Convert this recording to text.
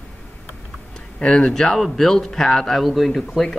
And in the Java build path, I will going to click